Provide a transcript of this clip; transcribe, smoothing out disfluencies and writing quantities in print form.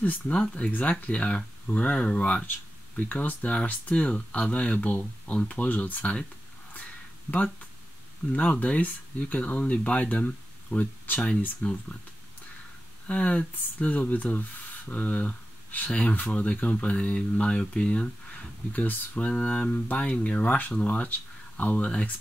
This is not exactly a rare watch, because they are still available on Poljot site, but nowadays you can only buy them with Chinese movement. It's a little bit of shame for the company, in my opinion, because when I'm buying a Russian watch, I will